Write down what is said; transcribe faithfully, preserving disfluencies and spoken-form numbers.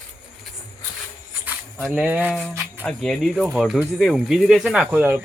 એટલે આ ગેડી તો હોઢું છે, તે ઊંઘી જ રહેશે ને આખો દાડો.